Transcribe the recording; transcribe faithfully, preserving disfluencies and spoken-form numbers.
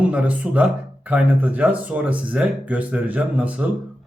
Bunları suda kaynatacağız. Sonra size göstereceğim nasıl.